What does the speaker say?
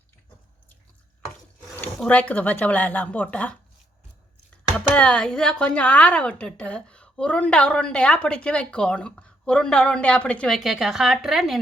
உரைக்குது பச்சை மிளகாய் எல்லாம் போட்டால். அப்போ இதை கொஞ்சம் ஆற விட்டுட்டு உருண்டை உருண்டையாக பிடிச்சி வைக்கணும். உருண்டை உருண்டையாக பிடிச்சி வைக்க காட்டுறேன்.